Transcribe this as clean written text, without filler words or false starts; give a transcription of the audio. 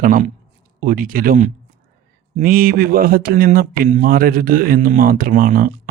ഒരിക്കലും നീ ഈ വിവാഹത്തിൽ നിന്ന് പിന്മാറരുത് എന്ന് മാത്രമാണ്.